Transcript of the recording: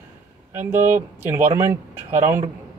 And the environment around.